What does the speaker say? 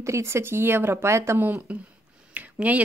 30 евро, поэтому у меня есть.